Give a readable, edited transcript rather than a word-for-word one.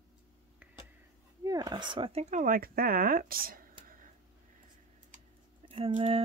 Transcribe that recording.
Yeah, so I think I like that. And then